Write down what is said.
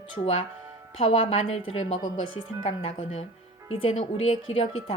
고추와 파와 마늘들을 먹은 것이 생각나거늘 이제는 우리의 기력이 다.